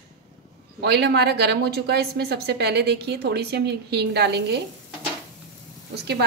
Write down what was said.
Oil हमारा गर्म हो चुका है। इसमें सबसे पहले देखिए थोड़ी सी हम हींग डालेंगे। उसके बाद।